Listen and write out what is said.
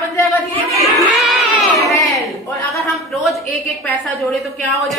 बन जाएगा धीरे धीरे महल। और अगर हम रोज एक एक पैसा जोड़े तो क्या हो जाएगा?